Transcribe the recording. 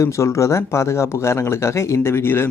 சொல்கிறதான் பாதுகாப்பு காரணங்களுக்காக இந்த வீடியோலையும்.